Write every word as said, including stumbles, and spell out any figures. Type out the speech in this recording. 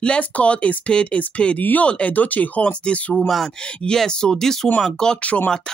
Let's call a spade a spade. Yul Edochie haunts this woman. Yes, so this woman got traumatized.